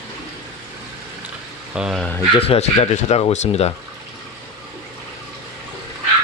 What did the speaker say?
아, 이제서야 제자리를 찾아가고 있습니다.